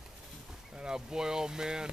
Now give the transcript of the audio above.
And our boy, old man.